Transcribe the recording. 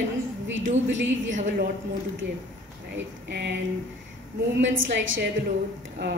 We do believe we have a lot more to give, right? And movements like Share the Load,